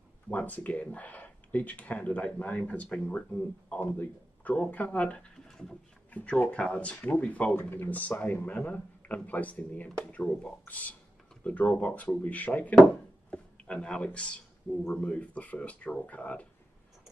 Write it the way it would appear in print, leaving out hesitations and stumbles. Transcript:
Once again, each candidate name has been written on the draw card. The draw cards will be folded in the same manner and placed in the empty draw box. The draw box will be shaken and Alex will remove the first draw card.